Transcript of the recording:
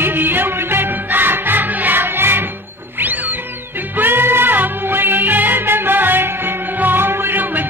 يا ولاد، في كل عام ويانا معاك وعمره ما.